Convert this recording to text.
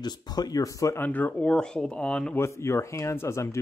Just put your foot under or hold on with your hands as I'm doing.